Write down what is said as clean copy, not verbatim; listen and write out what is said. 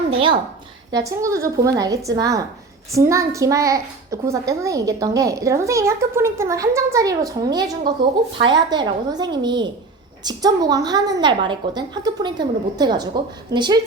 한데요. 내가 친구들도 보면 알겠지만 지난 기말고사 때 선생님이 얘기했던 게, 얘들아, 선생님이 학교 프린트물 한 장짜리로 정리해준 거 그거 꼭 봐야 돼 라고 선생님이 직전 보강하는 날 말했거든. 학교 프린트물을 못 해가지고. 근데